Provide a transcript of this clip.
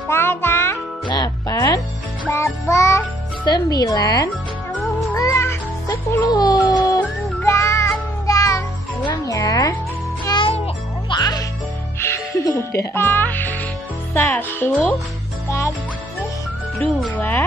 8, 9, 10. Ulang ya. Udah. 1, 2,